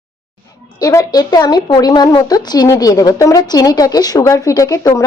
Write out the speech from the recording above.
এবার এতে আমি পরিমাণ মতো চিনি দিয়ে দেবো। তোমরা চিনিটাকে, সুগার ফ্রিটাকে তোমরা